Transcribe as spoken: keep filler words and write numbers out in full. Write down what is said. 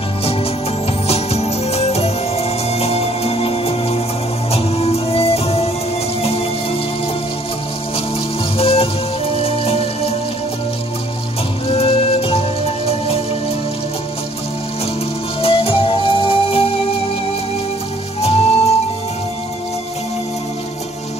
(no speech)